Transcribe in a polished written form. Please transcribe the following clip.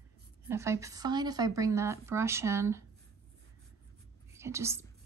And if I bring that brush in, you can just